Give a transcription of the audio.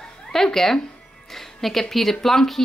Leuk hè? En ik heb hier de plankje.